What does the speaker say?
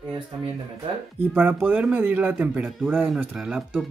Es también de metal. Y para poder medir la temperatura de nuestra laptop